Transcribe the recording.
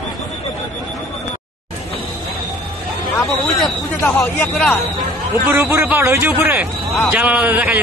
উপরে উপরে পাহাড়, ওই যে উপরে জানালা দেখা।